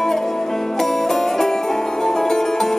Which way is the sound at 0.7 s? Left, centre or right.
Centre.